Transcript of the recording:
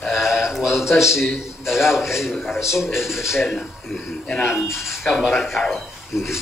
Wadatashi dagaalka iminka cusub ee gasheenna inaan ka mara kaco.